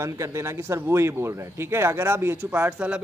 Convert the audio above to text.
बंद कर देना कि सर वो ही बोल रहे हैं, ठीक है। अगर आप BHU पाठशाला।